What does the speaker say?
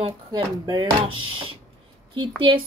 Yon krèm blanch. Kite.